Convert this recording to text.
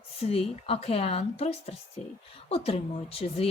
свій океан пристрастей, отримуючи.